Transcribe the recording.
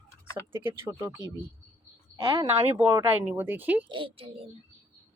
সব থেকে ছোটো কিবি। হ্যাঁ, না, আমি বড়টাই নিব, দেখি। এইটা নিলাম।